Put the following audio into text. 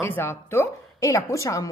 Esatto, e la cuociamo.